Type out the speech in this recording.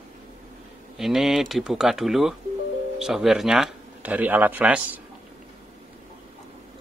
Ini dibuka dulu softwarenya dari alat flash.